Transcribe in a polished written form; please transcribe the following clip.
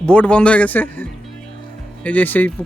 Boat বন্ধ হয়ে গেছে। এই যে সেই।